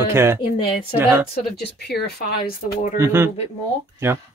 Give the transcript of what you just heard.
In there, so that sort of just purifies the water a little bit more. Yeah.